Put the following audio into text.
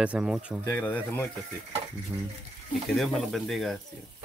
Agradece mucho. Se agradece mucho, sí. Y que Dios me los bendiga. Sí.